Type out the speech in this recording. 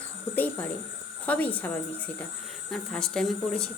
হতেই পারে, হবেই স্বাভাবিক সেটা, কারণ ফার্স্ট টাইমে করেছি।